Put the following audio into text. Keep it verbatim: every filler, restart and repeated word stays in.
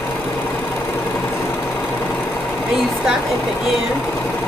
And you stop at the end.